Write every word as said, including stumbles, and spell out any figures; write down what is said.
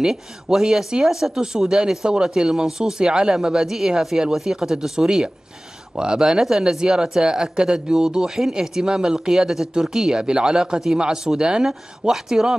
وهي سياسة السودان الثورة المنصوص على مبادئها في الوثيقة الدستورية. وأبانت أن الزيارة أكدت بوضوح اهتمام القيادة التركية بالعلاقة مع السودان واحترام.